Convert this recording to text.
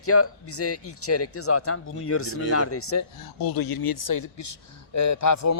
Ya bize ilk çeyrekte zaten bunun yarısını 27. neredeyse buldu. 27 sayılık bir performans.